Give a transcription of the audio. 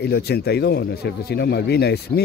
El 82, ¿no es cierto? Si no, Malvinas es